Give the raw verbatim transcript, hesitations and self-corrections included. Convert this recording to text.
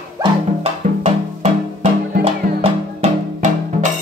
(no speech)